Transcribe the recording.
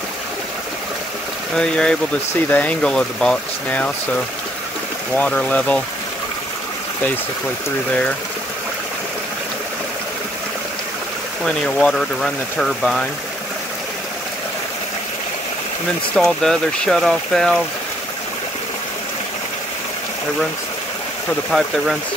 Well, you're able to see the angle of the box now, so water level basically through there. Plenty of water to run the turbine. I've installed the other shutoff valve that runs for the pipe that runs